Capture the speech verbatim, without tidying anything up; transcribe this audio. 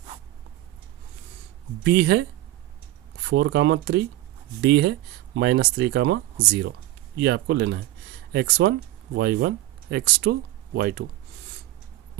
B है four comma three, D है minus three comma zero. ये आपको लेना है। X one y one, x two y two.